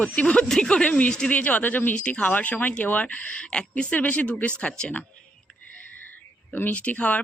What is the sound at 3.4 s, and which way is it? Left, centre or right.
Speech, left.